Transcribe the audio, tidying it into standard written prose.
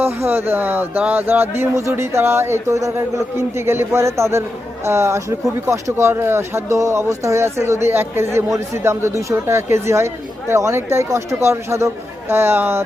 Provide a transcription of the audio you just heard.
যারা যারা দিনমজুরি তারা এই তরি তরকারিগুলো কিনতে গেলে পরে তাদের আসলে খুবই কষ্টকর সাধ্য অবস্থা হয়ে আছে। যদি 1 কেজি মরিচের দাম যদি 200 টাকা কেজি হয়, তাই অনেকটাই কষ্টকর সাধক।